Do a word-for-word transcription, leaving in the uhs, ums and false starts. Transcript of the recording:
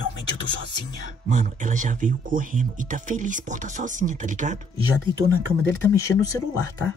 Realmente eu tô sozinha. Mano, ela já veio correndo e tá feliz por tá sozinha, tá ligado? E já deitou na cama dele, tá mexendo no celular, tá?